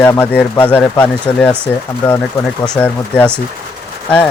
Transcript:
আমাদের বাজারে পানি চলে আসছে, আমরা অনেক অনেক অসহায়ের মধ্যে আছি। হ্যাঁ।